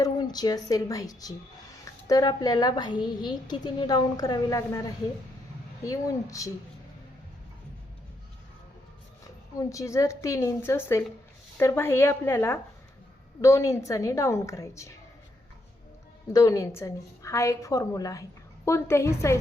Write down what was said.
उंची असेल बाहीची तर आपल्याला बाही ही कितीने डाऊन करावी लागणार आहे? ही उंची जर 3 इंच असेल तर बाही आपल्याला 2 इंचाने डाऊन करायची, 2 इंचाने. हा एक फॉर्म्युला आहे. कोणत्याही साईज.